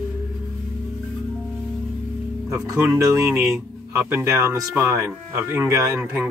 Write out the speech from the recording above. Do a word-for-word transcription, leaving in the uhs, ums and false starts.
Of Kundalini up and down the spine, of Inga and Pingala.